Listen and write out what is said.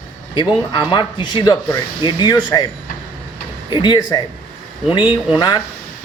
এবং আমার কৃষি দপ্তরের এডিও সাহেব, এডিএ সাহেব, উনি ওনার